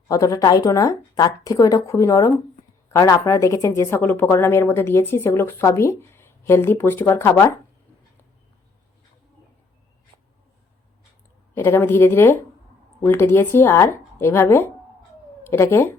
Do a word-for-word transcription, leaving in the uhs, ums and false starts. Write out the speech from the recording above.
অতটা টাইটও না, তার থেকেও এটা খুবই নরম। কারণ আপনারা দেখেছেন যে সকল উপকরণ আমি এর মধ্যে দিয়েছি সেগুলো সবই হেলদি পুষ্টিকর খাবার। এটাকে আমি ধীরে ধীরে উল্টে দিয়েছি আর এইভাবে এটাকে।